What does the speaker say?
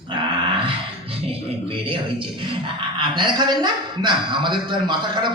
আহ, বেড়ে হয়েছে। আপনারা খাবেন না? না, আমাদের তো আর মাথা খারাপ।